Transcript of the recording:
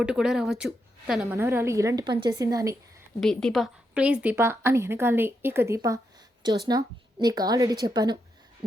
కూడా రావచ్చు, తన మనవరాలు ఇలాంటి పని చేసిందా అని. దీప ప్లీజ్ దీప అని వెనకాలనే ఇక దీప, జ్యోత్స్న నీకు ఆల్రెడీ చెప్పాను.